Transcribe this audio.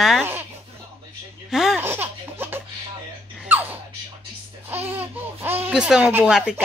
Ha? Ha? Gusto mo buhati ka?